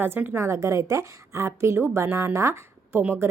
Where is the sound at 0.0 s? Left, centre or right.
Right.